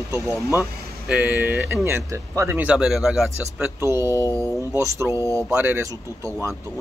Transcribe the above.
.com. E niente, fatemi sapere ragazzi, aspetto un vostro parere su tutto quanto.